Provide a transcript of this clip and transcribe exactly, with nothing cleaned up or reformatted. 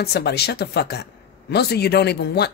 Somebody. Shut the fuck up. Most of you don't even want.